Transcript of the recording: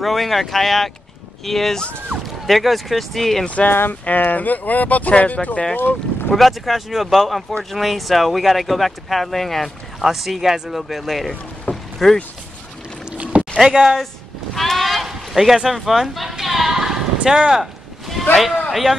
Rowing our kayak. He is. There goes Christy and Sam and we're about to Tara's back there. We're about to crash into a boat, unfortunately, so we gotta go back to paddling, and I'll see you guys a little bit later. Peace. Hey guys. Hi. Are you guys having fun? Yeah. Tara, are you having